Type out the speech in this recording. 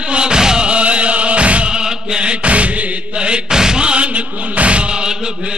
پوایا، کیں کیتا کفن کوں لال بھرا۔